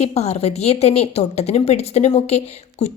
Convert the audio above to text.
പാർവതിയെ തന്നെ തൊട്ടതിനും പിടിച്ചതിനുമൊക്കെ.